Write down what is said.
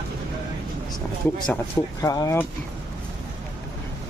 สาธุสาธุครับ